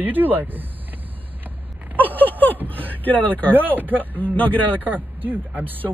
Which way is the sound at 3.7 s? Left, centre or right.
Right.